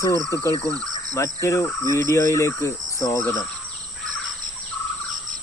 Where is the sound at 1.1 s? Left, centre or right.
Left.